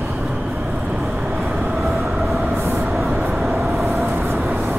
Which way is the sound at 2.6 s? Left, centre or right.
Right.